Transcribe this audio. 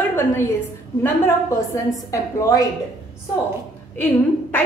Third one is number of persons employed. So in type